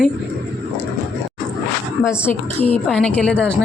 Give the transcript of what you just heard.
Bus ఎక్కి పైనకి వెళ్ళి దర్శనం.